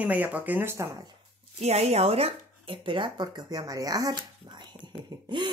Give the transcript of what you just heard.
Y media, porque no está mal. Y ahí ahora, esperad porque os voy a marear. Vale.